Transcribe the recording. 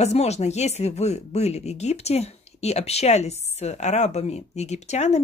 Возможно, если вы были в Египте и общались с арабами, египтянами,